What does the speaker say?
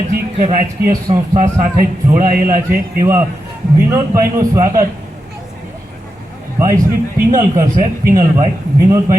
સામાજિક રાજકીય સંસ્થા સાથે જોડાયેલા છે એવા વિનોદભાઈનું સ્વાગત ભાઈ શ્રી પિનલ કરશે. પિનલભાઈ વિનોદભાઈ.